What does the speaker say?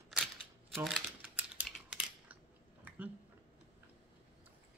Ja.